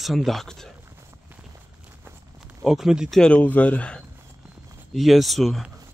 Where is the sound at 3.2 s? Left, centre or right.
Centre.